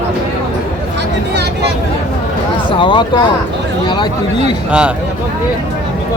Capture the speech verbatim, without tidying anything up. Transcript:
চাওয়া তো মেলায় তিরিশ। হ্যাঁ।